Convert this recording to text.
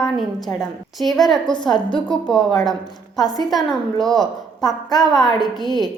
చివరకు సర్దుకుపోవడం. పసితనంలో పక్కవాడికి.